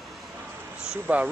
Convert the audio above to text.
Subaru.